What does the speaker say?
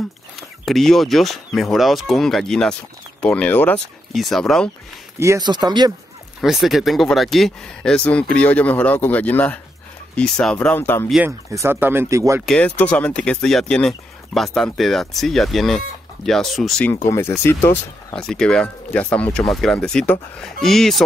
Criollos mejorados con gallinas ponedoras Isa Brown. Y estos también. Este que tengo por aquí es un criollo mejorado con gallina Isa Brown también, exactamente igual que esto, solamente que este ya tiene bastante edad, ¿sí? Ya tiene ya sus 5 mesecitos, así que vean, ya está mucho más grandecito. Y son